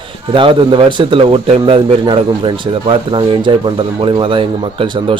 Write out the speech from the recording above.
ஏதாவது இந்த வருஷத்தில் ஒரு டைம் தான் இதுமாரி நடக்கும் ஃப்ரெண்ட்ஸ். இதை பார்த்து நாங்கள் என்ஜாய் பண்ணுறது மூலிமா தான் எங்கள் மக்கள் சந்தோஷம்.